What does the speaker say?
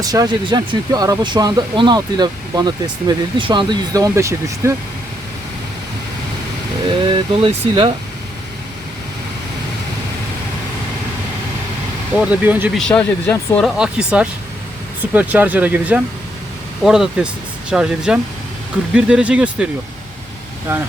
Şarj edeceğim çünkü araba şu anda 16 ile bana teslim edildi. Şu anda %15'e düştü. Dolayısıyla orada bir önce bir şarj edeceğim. Sonra Akhisar Supercharger'a gideceğim. Orada şarj edeceğim. 41 derece gösteriyor. Yani.